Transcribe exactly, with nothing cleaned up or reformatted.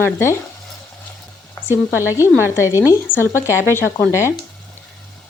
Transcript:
ಮಾಡಿದೆ. ಸಿಂಪಲ್ಲಾಗಿ ಮಾಡ್ತಾಯಿದ್ದೀನಿ. ಸ್ವಲ್ಪ ಕ್ಯಾಬೇಜ್ ಹಾಕ್ಕೊಂಡೆ.